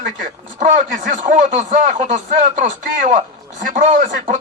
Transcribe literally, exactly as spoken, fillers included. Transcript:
Справді зі сходу, з заходу, з центру, з Києва зібралися і.